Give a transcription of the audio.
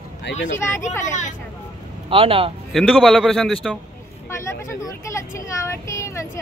శివాజీ, పల్లవి ప్రశాంత్. అవునా? ఎందుకు పల్లవి ప్రశాంత్ ఇష్టం? పల్లవి ప్రశాంత్ ఊరికెళ్ళి వచ్చింది కాబట్టి మంచిగా.